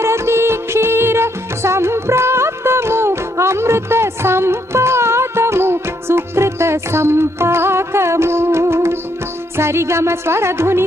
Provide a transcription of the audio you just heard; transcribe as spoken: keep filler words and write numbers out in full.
క్షీర సంప్రాప్తము అమృత సంపాతము సుకృత సంపాకము సరిగమ స్వరధుని.